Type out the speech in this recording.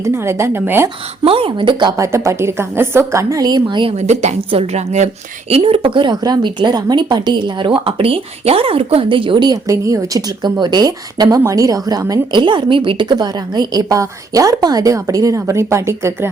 இதனால தான் நம்ம மாயா வந்து காப்பாற்றப்பட்டிருக்காங்க. ஸோ கண்ணாலேயே மாயா வந்து thanks சொல்றாங்க. இன்னொரு பக்கம் ரகுராம் வீட்டில் ரமணி பாட்டி எல்லாரும் அப்படியே யாராருக்கும் அந்த ஜோடி அப்படின்னு யோசிச்சுட்டு இருக்கும் போதே நம்ம மணி ரகுராமன் எல்லாருமே வீட்டுக்கு வராங்க. ஏப்பா யார்ப்பா அது அப்படின்னு ரமணி பாட்டி கேட்குறாங்க.